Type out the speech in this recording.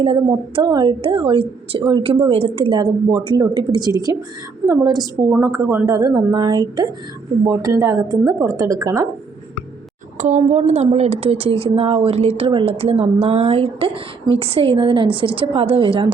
അത് മൊത്തമായിട്ട് ഒഴിക്കുമ്പോൾ വരത്തില്ല, അത് ബോട്ടിലിൽ ഒട്ടിപ്പിടിച്ചിരിക്കും. നമ്മളൊരു സ്പൂണൊക്കെ കൊണ്ട് അത് നന്നായിട്ട് ബോട്ടിലിന്റെ അകത്തുനിന്ന് പുറത്തെടുക്കണം. കോമ്പൗണ്ട് നമ്മൾ എടുത്തു വെച്ചിരിക്കുന്ന ആ 1 ലിറ്റർ വെള്ളത്തിൽ നന്നായിട്ട് മിക്സ് ചെയ്യുന്നതിനനുസരിച്ച് പത വരാൻ.